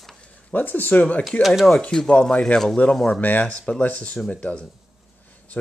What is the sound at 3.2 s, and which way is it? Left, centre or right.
Speech, left.